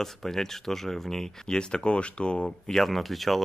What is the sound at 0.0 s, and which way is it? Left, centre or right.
Speech, centre.